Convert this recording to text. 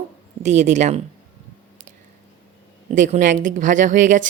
দিয়ে দিলাম। দেখুন একদিক ভাজা হয়ে গেছে।